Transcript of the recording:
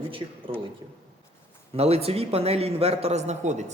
Роликів. На лицевій панелі інвертора знаходиться.